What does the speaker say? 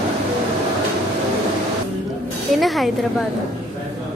In Hyderabad.